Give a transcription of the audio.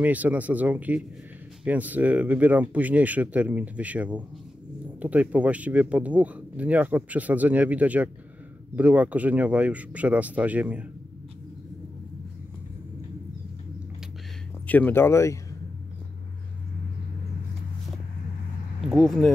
Miejsca na sadzonki, więc wybieram późniejszy termin wysiewu. Tutaj właściwie po 2 dniach od przesadzenia widać, jak bryła korzeniowa już przerasta ziemię. Idziemy dalej. Główny